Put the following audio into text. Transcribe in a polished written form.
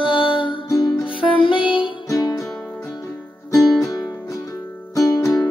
Love for me.